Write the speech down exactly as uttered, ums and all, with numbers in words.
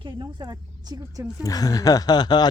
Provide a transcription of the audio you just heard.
농사가 지극정성이에요.